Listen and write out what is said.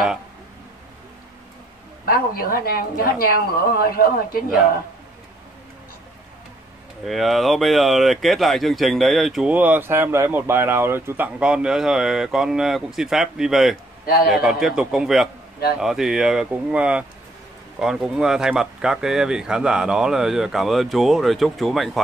Bán hột dừa hết nhang, hết nhang bữa hơi sớm hơn 9 giờ. Thì thôi bây giờ để kết lại chương trình đấy, chú xem đấy một bài nào chú tặng con nữa rồi con cũng xin phép đi về để còn tiếp tục công việc. Đó thì con cũng thay mặt các cái vị khán giả đó là cảm ơn chú rồi chúc chú mạnh khỏe.